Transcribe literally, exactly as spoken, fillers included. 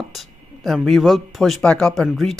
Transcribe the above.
Then we will push back up and retest.